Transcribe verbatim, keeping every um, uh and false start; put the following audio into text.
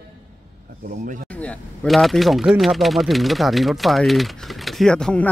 ตกลงไม่ใช่ เนี่ย เวลาตีสองครึ่งนะครับ เรามาถึงสถานีรถไฟ ที่จะต้องนั่ง